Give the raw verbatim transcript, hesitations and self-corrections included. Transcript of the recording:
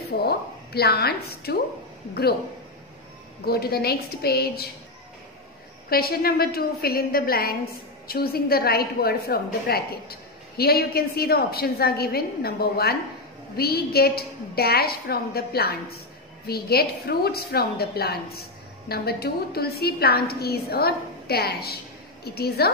For plants to grow. Go to the next page. Question number two, fill in the blanks, choosing the right word from the bracket. Here you can see the options are given. Number one, we get dash from the plants. We get fruits from the plants. Number two, tulsi plant is a dash. It is a